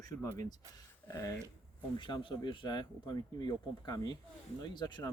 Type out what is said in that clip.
Siódma, więc pomyślałem sobie, że upamiętnimy ją pompkami. No i zaczynamy.